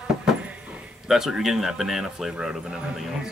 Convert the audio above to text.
That's what you're getting that banana flavor out of and everything else.